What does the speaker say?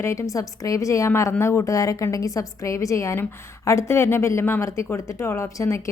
Subscribe ചെയ്യാൻ മറന്ന കൂട്ടുകാരൊക്കെ ഉണ്ടെങ്കിൽ സബ്സ്ക്രൈബ് ചെയ്യാനും അടുത്ത് വരുന്ന ബെല്ലും അമർത്തി കൊടുത്തിട്ട് ഓൾ ഓപ്ഷൻ.